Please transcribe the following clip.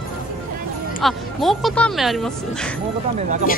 あ、蒙古タンメンあります。蒙古タンメン中本。